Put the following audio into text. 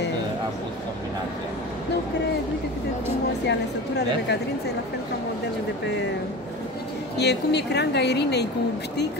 Am pus combinația. Nu cred, uite cât de frumos e alesătura de pe Catrința, e la fel ca modelul de pe... E cum e creanga Irinei cu, știi,